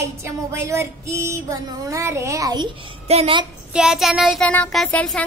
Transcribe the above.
आईच्या मोबाईलवरती बनवणार आहे आई. तर ना त्या चॅनलचं नाव काय असेल सांग.